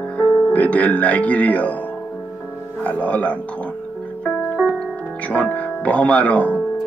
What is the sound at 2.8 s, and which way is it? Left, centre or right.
Speech, centre.